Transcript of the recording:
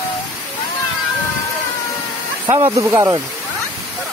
Sama tu buka Ron.